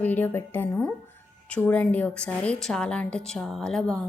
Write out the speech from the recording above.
Video పెట్టాను, చూడండి ఒకసారి. చాలా అంటే చాలా బాగుంది.